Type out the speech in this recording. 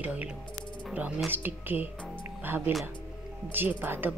ରହିଲୁ। ରମେଶ ଟିକେ ଭାବିଲା, ଯିଏ ପାଦ।